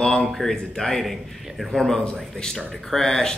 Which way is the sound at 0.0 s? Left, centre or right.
Centre.